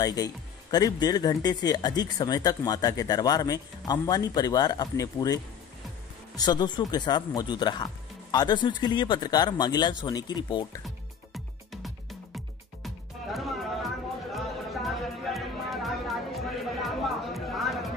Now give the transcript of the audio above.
गई। करीब 1.5 घंटे से अधिक समय तक माता के दरबार में अंबानी परिवार अपने पूरे सदस्यों के साथ मौजूद रहा। आदर्श न्यूज के लिए पत्रकार मांगीलाल सोनी की रिपोर्ट।